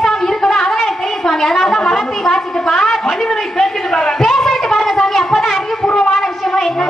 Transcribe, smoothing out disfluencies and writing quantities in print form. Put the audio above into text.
இருக்கணும், அதெல்லாம் எனக்கு தெரியும் சுவாமி. அதனாலதான் மரத்தை வாசிட்டு பார், மனிதனை பேசிட்டு பாருங்க, பேசிட்டு பாருங்க சாமி. அப்பதான் அறிவுபூர்வமான விஷயமா என்ன.